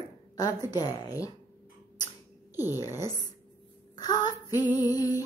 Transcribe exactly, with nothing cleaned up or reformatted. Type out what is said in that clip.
Of the day is coffee.